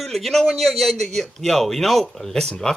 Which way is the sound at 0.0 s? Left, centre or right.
Centre.